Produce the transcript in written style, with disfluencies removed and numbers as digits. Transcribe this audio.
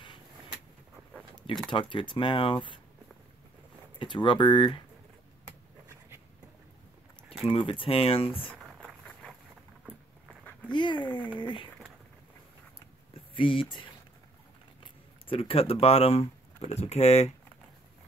You can talk through its mouth. It's rubber. You can move its hands. Yay! The feet. So to cut the bottom, but it's okay.